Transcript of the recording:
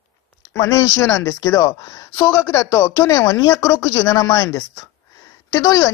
まあ、年収なんですけど、総額だと去年は267万円ですと。手取りは